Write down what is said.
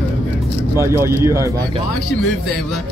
Maar ja, you home, okay. I actually moved there.